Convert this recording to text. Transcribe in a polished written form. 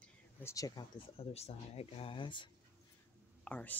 Let's check out this other side, guys. Our